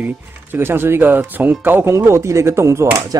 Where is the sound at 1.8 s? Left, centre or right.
Right.